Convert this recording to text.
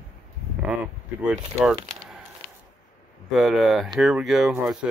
Oh, good way to start. But here we go. Like I said,